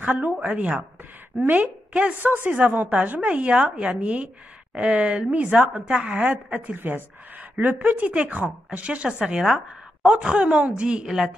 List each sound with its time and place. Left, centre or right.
0.0 s a woman's voice: right
2.1 s a woman's voice: right; by 5.3 s centre
5.3 s a woman's voice: right
9.2 s a woman's voice: centre
11.1 s speech: centre